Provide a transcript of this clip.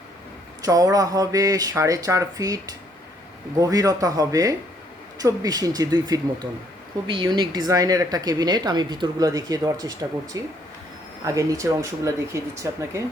চওড়া হবে 4.5 ফিট, গভীরতা হবে 24 ইঞ্চি, 2 ফিট মতন। খুবই ইউনিক ডিজাইনের একটা ক্যাবিনেট। আমি ভিতরগুলো দেখিয়ে দেওয়ার চেষ্টা করছি, আগে নিচের অংশগুলো দেখিয়ে দিচ্ছি আপনাকে।